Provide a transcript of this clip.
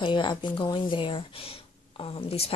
I've been going there these